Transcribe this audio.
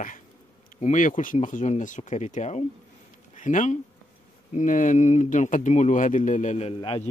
وما ياكلش المخزون السكري تاعو. حنا نقدموا له هذه العجينة.